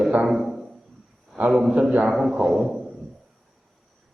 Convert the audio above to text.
ตาม อารมณ์สัญญาของเขา